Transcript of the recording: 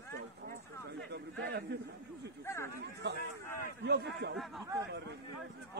Chciał. Dobry teraz w życiu strzelił. Tak. I on chciał.